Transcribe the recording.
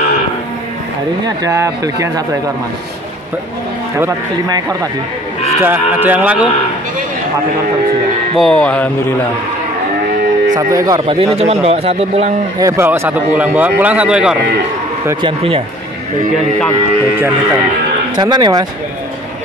Hari ini ada Belgian satu ekor, Mas. Dapat 5 ekor tadi. Sudah ada yang laku? 4 ekor terjual. Oh, alhamdulillah. Satu ekor. Berarti ini cuma bawa satu pulang, bawa satu pulang, bawa pulang satu ekor. Bagian punya. Bagian hitam. Bagian hitam. Jantan ya, Mas?